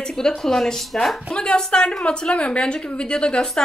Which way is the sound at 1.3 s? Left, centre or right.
Left.